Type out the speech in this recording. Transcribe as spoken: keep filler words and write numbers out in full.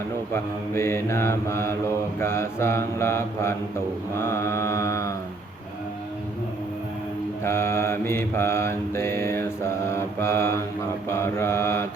นุภาเวนะมาโลกาสังลพันตุมา ทามิพันเตสาปังอปรา